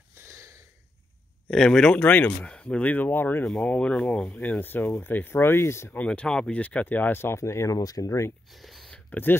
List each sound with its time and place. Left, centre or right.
0.3 s a sound: right
1.5 s speech: centre
2.0 s speech: left
3.4 s speech: left
4.6 s speech: left
6.0 s speech: centre
6.5 s speech: left
7.3 s speech: left
8.5 s a sound: centre
9.1 s speech: left